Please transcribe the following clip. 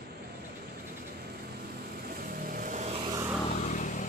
(no speech)